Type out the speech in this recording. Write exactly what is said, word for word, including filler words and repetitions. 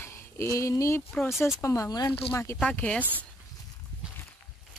Ini proses pembangunan rumah kita, guys.